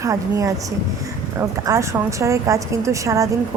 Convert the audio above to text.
খাটনি আছে। আর সংসারের কাজ কিন্তু সারাদিন।